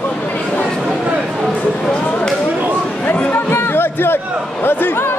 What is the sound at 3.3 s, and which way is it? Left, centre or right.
Music, left.